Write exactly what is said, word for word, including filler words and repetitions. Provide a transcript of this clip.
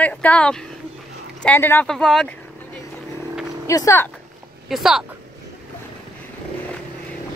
Go. It's ending off the vlog. You suck. You suck.